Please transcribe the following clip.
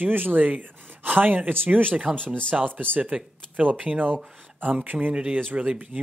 Usually comes from the South Pacific. Filipino community is really